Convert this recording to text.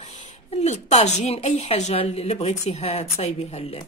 للطاجين، اي حاجة اللي بغيتيها تصايبيها.